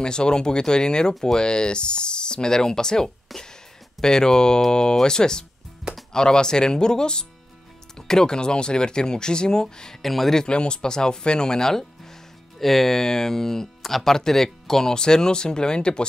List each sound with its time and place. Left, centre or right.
0.0 s speech: left
3.3 s speech: centre
4.0 s speech: centre
10.0 s speech: centre
10.3 s speech: left